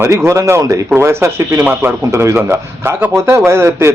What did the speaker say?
మరీ ఘోరంగా ఉండే ఇప్పుడు వైఎస్ఆర్సీపీని మాట్లాడుకుంటున్న విధంగా. కాకపోతే.